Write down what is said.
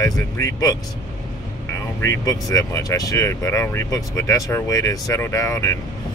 And read books. I don't read books that much. I should, but I don't read books. But that's her way to settle down and